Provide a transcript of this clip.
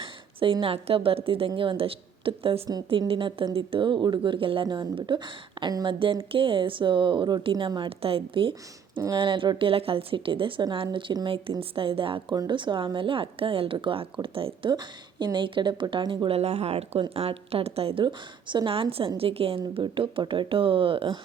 So ಇನ್ನು ಅಕ್ಕ ಬರ್ತಿದ್ದಂಗೆ ಒಂದಷ್ಟು ತಿಂಡಿನ ತಂದಿತ್ತು ಹುಡುಗರಿಗೆಲ್ಲನೂ ಅಂದ್ಬಿಟ್ಟು. ಆ್ಯಂಡ್ ಮಧ್ಯಾಹ್ನಕ್ಕೆ ಸೊ ರೊಟ್ಟಿನ ಮಾಡ್ತಾಯಿದ್ವಿ. ನಾನು ರೊಟ್ಟಿ ಎಲ್ಲ ಕಲಸಿಟ್ಟಿದ್ದೆ. ಸೊ ನಾನು ಚಿನ್ಮಯಿಗೆ ತಿನ್ನಿಸ್ತಾಯಿದ್ದೆ ಹಾಕ್ಕೊಂಡು. ಸೊ ಆಮೇಲೆ ಅಕ್ಕ ಎಲ್ರಿಗೂ ಹಾಕ್ಕೊಡ್ತಾಯಿತ್ತು. ಇನ್ನು ಈ ಕಡೆ ಪುಟಾಣಿಗಳೆಲ್ಲ ಆಟ ಆಡ್ತಾಯಿದ್ರು. ಸೊ ನಾನು ಸಂಜೆಗೆ ಅಂದ್ಬಿಟ್ಟು ಪೊಟ್ಯಾಟೊ.